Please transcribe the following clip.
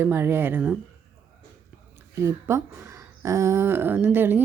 മഴയായിരുന്നു. ഇപ്പം ഒന്നും തെളിഞ്ഞ്.